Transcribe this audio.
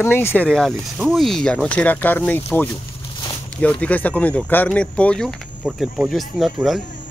Carne y cereales. Uy, anoche era carne y pollo. Y ahorita está comiendo carne, pollo, porque el pollo es natural.